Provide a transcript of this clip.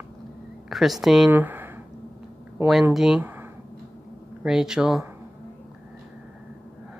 Christine, Wendy, Rachel.